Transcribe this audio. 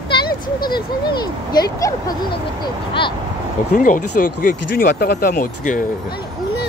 다른 친구들 선생님이 10개로 봐준다고 했대요. 다. 그런 게 어딨어요. 그게 기준이 왔다 갔다 하면 어떻게. 아니, 오늘.